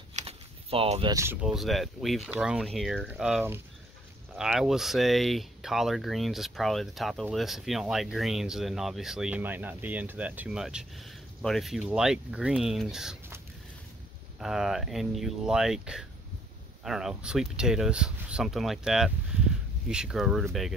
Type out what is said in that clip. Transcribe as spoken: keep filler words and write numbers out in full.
Fall vegetables that we've grown here. Um, I will say collard greens is probably the top of the list. If you don't like greens, then obviously you might not be into that too much. But if you like greens, uh, and you like, I don't know, sweet potatoes, something like that, you should grow rutabaga.